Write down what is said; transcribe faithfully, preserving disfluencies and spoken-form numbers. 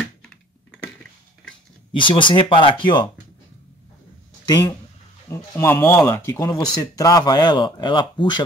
E se você reparar aqui, ó, tem uma mola que quando você trava ela, ela puxa.